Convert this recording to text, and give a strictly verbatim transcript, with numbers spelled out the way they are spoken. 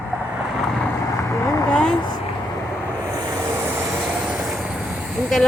Ayan guys. Hintay.